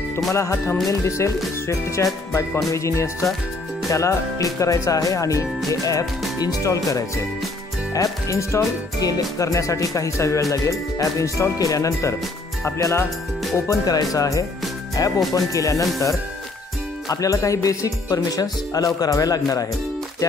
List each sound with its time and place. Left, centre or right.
0.3 s music: left
0.8 s speech: left
2.3 s music: left
3.9 s speech: left
5.7 s speech: left
7.9 s speech: left
13.7 s speech: left
17.1 s speech: left